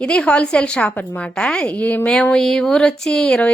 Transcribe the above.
ఇది wholesale shop అన్నమాట. మేము ఈ ఊరు వచ్చి 20